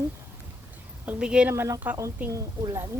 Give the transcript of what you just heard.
Magbigay naman ng kaunting ulan.